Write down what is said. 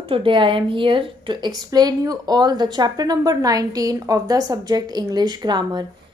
Today I am here to explain you all the chapter number 19 of the subject English Grammar.